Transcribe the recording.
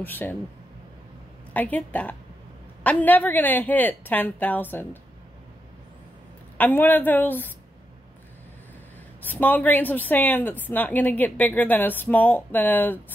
Ocean. I get that. I'm never gonna hit 10,000. I'm one of those small grains of sand that's not gonna get bigger than a